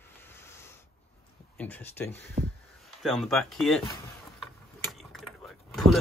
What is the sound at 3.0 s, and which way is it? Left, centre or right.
Speech, centre.